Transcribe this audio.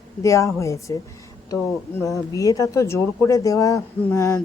দেওয়া হয়েছে। তো বিয়েটা তো জোর করে দেওয়া।